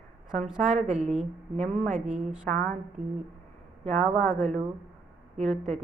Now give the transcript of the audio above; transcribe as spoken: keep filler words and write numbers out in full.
ಸಂಸಾರದಲ್ಲಿ ನೆಮ್ಮದಿ, ಶಾಂತಿ ಯಾವಾಗಲೂ ಇರುತ್ತದೆ.